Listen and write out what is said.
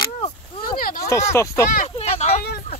스톱, 스톱, 스톱.